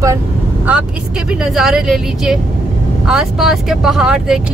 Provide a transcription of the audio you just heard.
पर आप इसके भी नज़ारे ले लीजिए, आसपास के पहाड़ देख।